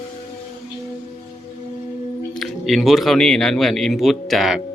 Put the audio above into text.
Input เข้านี่นะเพื่อน Input จาก